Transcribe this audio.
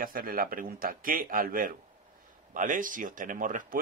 Hacerle la pregunta "qué" al verbo, ¿vale? Si obtenemos respuesta.